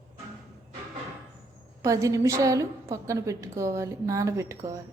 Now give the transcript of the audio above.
10 నిమిషాలు పక్కన పెట్టుకోవాలి, నానబెట్టుకోవాలి.